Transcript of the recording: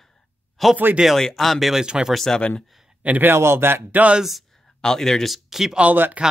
Hopefully daily on Beyblades 24/7. And depending on how well that does, I'll either just keep all that content.